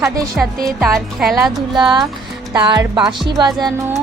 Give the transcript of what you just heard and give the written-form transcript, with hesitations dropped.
সাথে তার খেলাধুলা, তার বাঁশি বাজানো।